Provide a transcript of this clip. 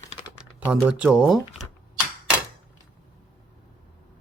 다 넣었죠.